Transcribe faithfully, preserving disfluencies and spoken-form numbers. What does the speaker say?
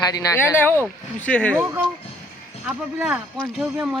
હારી નાખે. એને હું પૂછે હે. હું કહું, આપણે પેલા પાંચસો રૂપિયા.